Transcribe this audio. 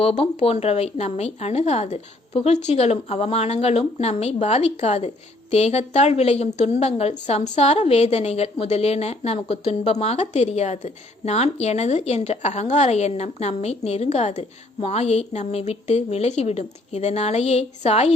கோபம் போன்றவை நம்மை அணுகாது. புகழ்ச்சிகளும் அவமானங்களும் நம்மை பாதிக்காது. தேகத்தால் விளையும் துன்பங்கள், சம்சார வேதனைகள் முதலியன நமக்கு துன்பமாக தெரியாது. நான் எனது என்ற அகங்கார எண்ணம் நம்மை நெருங்காது. மாயை நம்மை விட்டு விலகிவிடும். இதனாலேயே சாயி.